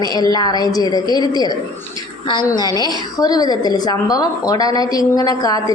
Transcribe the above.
എല്ലാം അറേഞ്ച് ചെയ്തൊക്കെ ഇരുത്തിയത്. അങ്ങനെ ഒരു വിധത്തിൽ സംഭവം ഓടാനായിട്ട് ഇങ്ങനെ.